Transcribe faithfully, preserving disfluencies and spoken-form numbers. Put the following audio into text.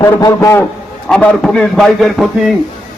বলবো আমার পুলিশ ভাইদের প্রতি।